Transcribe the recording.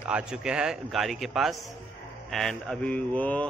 आ चुके हैं गाड़ी के पास एंड अभी वो।